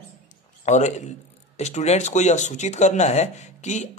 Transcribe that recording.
और स्टूडेंट्स को यह सूचित करना है कि।